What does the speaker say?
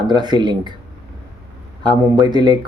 Bandra C link हा मुंबईतील एक.